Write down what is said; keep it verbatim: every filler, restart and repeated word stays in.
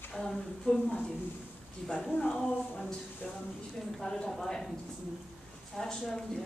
Ähm, pumpen halt die, die Ballone auf und ähm, ich bin gerade dabei, an diesem Fallschirm, der